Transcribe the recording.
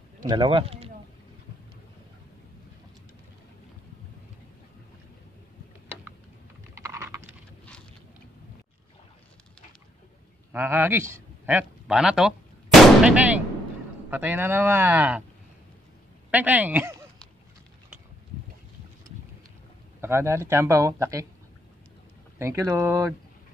Dalawa. Mga kahagis. Ayan, banat oh. Peng peng. Patay na naman. Peng peng. Nakadali chamba oh, laki. Thank you Lord.